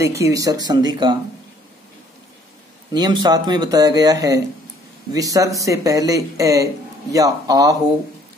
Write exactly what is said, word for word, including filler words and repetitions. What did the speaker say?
देखिए विसर्ग संधि का नियम सात में बताया गया है, विसर्ग से पहले ए या आ हो।